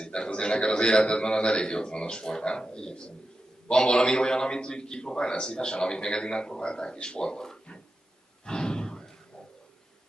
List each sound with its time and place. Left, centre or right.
0.0 s a man's voice: left
8.5 s sigh: centre